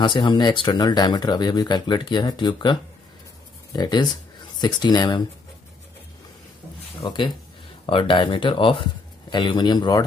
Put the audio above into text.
यहाँ से हमने एक्सटर्नल डायमीटर अभी अभी कैलकुलेट किया है ट्यूब का, that is 16 mm। Okay, और diameter of aluminium rod.